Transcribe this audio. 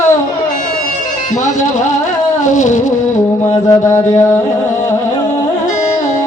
माझा भाऊ, माझा दाद्या.